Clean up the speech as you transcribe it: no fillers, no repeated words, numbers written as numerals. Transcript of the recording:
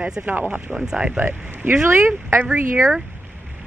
If not, we'll have to go inside. But usually every year,